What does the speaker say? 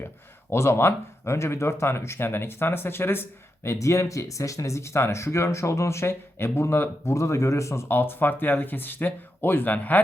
O zaman önce bir 4 tane üçgenden 2 tane seçeriz. Ve diyelim ki seçtiğiniz 2 tane şu görmüş olduğunuz şey. Burada da görüyorsunuz 6 farklı yerde kesişti. O yüzden her